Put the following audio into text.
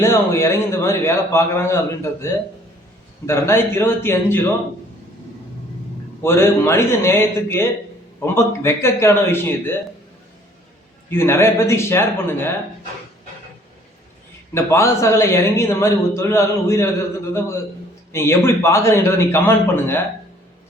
அவங்க இறங்கி இந்த மாதிரி வேலை பார்க்குறாங்க அப்படின்றது இந்த 2025 ஒரு மனித நேயத்துக்கு ரொம்ப வெக்கக்கான விஷயம் இது. இது நிறைய பேர்த்துக்கு ஷேர் பண்ணுங்க. இந்த பாதசாலையில் இறங்கி இந்த மாதிரி ஒரு தொழிலாளர்கள் உயிர் இழக்கிறதுன்றத நீங்கள் எப்படி பார்க்குறீங்கன்றதை நீங்கள் கமெண்ட் பண்ணுங்க.